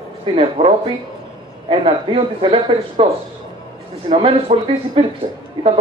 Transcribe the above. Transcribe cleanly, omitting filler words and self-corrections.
Στην Ευρώπη εναντίον της ελεύθερης πτώσης. Στις Ηνωμένες Πολιτείες υπήρξε. Ήταν το